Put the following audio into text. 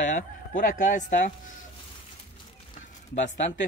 Por acá está bastante